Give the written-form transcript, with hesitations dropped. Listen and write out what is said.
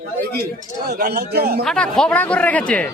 ফাটা খবড়া করে রেখেছে।